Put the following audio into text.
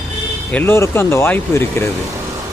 எல்லோருக்கும் அந்த வாய்ப்பு இருக்கிறது.